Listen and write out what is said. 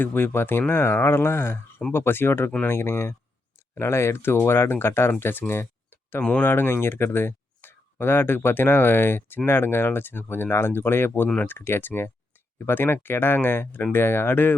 போய் பார்த்தீங்கன்னா ஆடெல்லாம் ரொம்ப பசியோடு இருக்குன்னு நினைக்கிறேங்க. அதனால் எடுத்து ஒவ்வொரு ஆடும் கட்ட ஆரம்பிச்சாச்சுங்க. மொத்தம் 3 ஆடுங்க இங்கே இருக்கிறது. முதல் ஆட்டுக்கு பார்த்தீங்கன்னா சின்ன ஆடுங்க, அதனால் கொஞ்சம் 4-5 கொலையே போதும்னு நினச்சி கட்டியாச்சுங்க. இது பார்த்தீங்கன்னா கெடாங்க, 2 ஆடு.